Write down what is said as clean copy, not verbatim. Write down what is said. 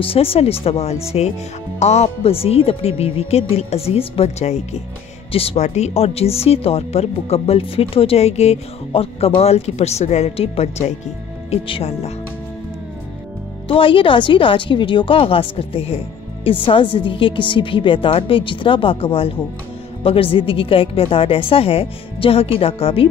मुसलसल इस्तेमाल से आप मज़ीद अपनी बीवी के दिल अजीज़ बन जाएंगे, जिस्मानी और जिनसी तौर पर मुकम्मल फिट हो जाएंगे और कमाल की पर्सनैलिटी बन जाएगी इंशाअल्लाह। तो आइए नाज़रीन, आज की वीडियो का आगाज़ करते हैं। इंसान ज़िंदगी के किसी भी मैदान में जितना बाकमाल हो, मगर ज़िंदगी का एक मैदान ऐसा है जहाँ की नाकामी।